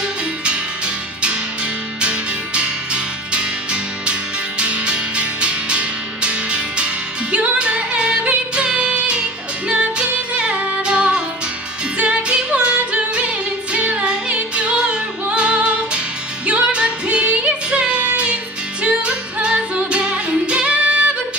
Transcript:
You're my everything of nothing at all. And I keep wondering until I hit your wall. You're my pieces to a puzzle that I'm never